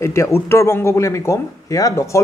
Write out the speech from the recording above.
এতিয়া উত্তৰ বংগ বুলি আমি ক'ম, সেয়া দখল।